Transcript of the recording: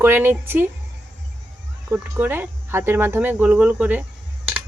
করে নিচ্ছি, কোট করে হাতের মাধ্যমে গোল গোল করে।